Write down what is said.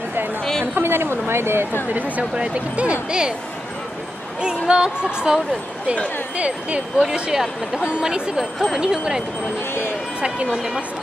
みたいな、雷門の前で撮ってる写真送られてきて、で、今浅草おるって言って、で合流しようやってなって、ほんまにすぐ徒歩2分ぐらいのところにいて、さっき飲んでました。